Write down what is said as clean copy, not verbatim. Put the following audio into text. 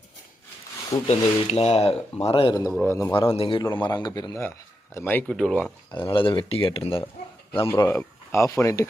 கூப்பிட்டு அந்த வீட்டில் மரம் இருந்து ப்ரோ. அந்த மரம் வந்து எங்கள் வீட்டில் உள்ள மரம் அங்கே போயிருந்தா அது மைக் விட்டு விடுவான். அதனால் அதை வெட்டி கேட்டிருந்தா. அதான் ப்ரோ ஆஃப் பண்ணிவிட்டு.